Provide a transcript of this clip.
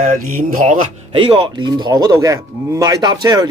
蓮塘啊，喺呢個蓮塘嗰度嘅，唔係搭車去。